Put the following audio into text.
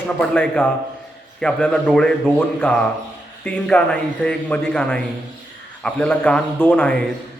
पडलाय का की आपल्याला डोळे दोन का, तीन का नाही, इथे एक मधी का नाही? आपल्याला कान दोन आहेत.